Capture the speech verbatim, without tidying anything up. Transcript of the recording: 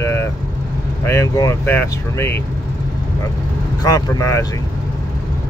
Uh, I am going fast for me. I'm compromising.